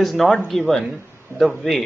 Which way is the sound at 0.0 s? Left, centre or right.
Centre.